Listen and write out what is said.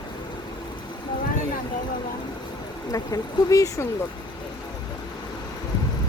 দেখেন খুবই সুন্দর।